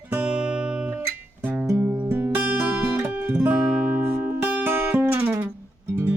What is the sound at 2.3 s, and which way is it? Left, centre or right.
Music, centre.